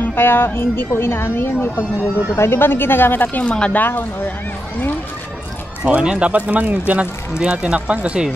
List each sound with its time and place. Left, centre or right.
0.0 s speech: left
3.4 s speech: centre
5.9 s speech: centre